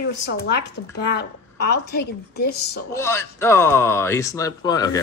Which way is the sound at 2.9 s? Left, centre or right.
Centre.